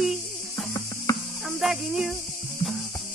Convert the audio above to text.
I'm begging you.